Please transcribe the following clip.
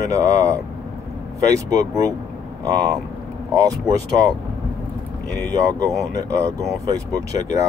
In the Facebook group, All Sports Talk. Any of y'all go on Facebook, check it out.